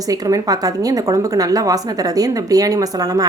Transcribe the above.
சேர்க்குறோமேன்னு பார்க்காதீங்க. இந்த குழம்புக்கு நல்லா வாசனை தரதே இந்த பிரியாணி மசாலா நம்ம.